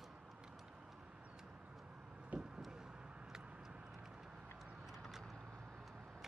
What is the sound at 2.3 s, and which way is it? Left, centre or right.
Vehicle, right.